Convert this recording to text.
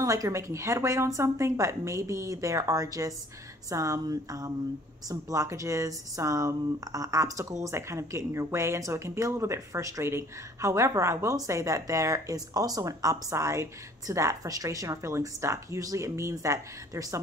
Like you're making headway on something, but maybe there are just some blockages, some obstacles that kind of get in your way. And so it can be a little bit frustrating. However, I will say that there is also an upside to that frustration or feeling stuck. Usually it means that there's